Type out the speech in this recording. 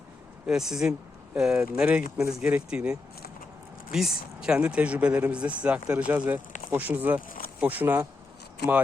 Ve sizin nereye gitmeniz gerektiğini biz kendi tecrübelerimizde size aktaracağız ve boşuna.